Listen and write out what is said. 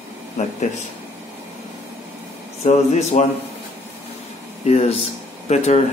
Like this. So this one is better.